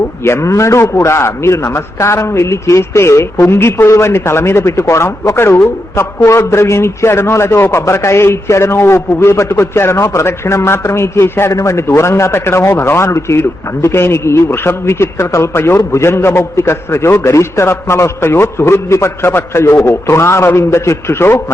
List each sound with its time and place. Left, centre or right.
0.2 s a man's voice: left